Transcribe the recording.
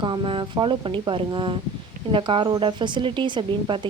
Follow பண்ணி பாருங்கள். இந்த காரோட ஃபெசிலிட்டிஸ் அப்படின்னு பார்த்தீங்கன்னா.